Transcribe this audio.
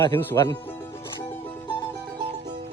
มาถึงสวน